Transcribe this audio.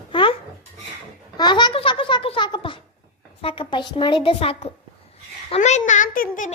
ಹಾಂ ಹಾಂ, ಸಾಕು ಸಾಕು ಸಾಕು ಸಾಕಪ್ಪ ಸಾಕಪ್ಪ, ಇಷ್ಟು ಮಾಡಿದ್ದೆ ಸಾಕು. ಅಮ್ಮ, ಇದು ನಾನು ತಿಂತೀನಿ.